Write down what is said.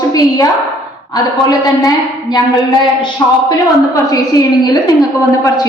ചെയ്യുക. അതുപോലെ തന്നെ ഞങ്ങളുടെ ഷോപ്പിൽ വന്ന് പർച്ചേസ് ചെയ്യണമെങ്കിൽ നിങ്ങൾക്ക് വന്ന് പർച്ചേസ്.